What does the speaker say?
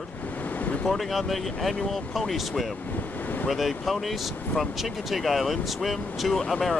Reporting on the annual Pony Swim, where the ponies from Chincoteague Island swim to America.